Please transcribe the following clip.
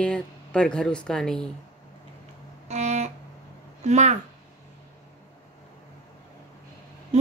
है पर घर उसका नहीं। माँ।